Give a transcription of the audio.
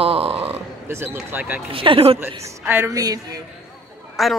Does it look like I can do the splits? I don't mean, I don't.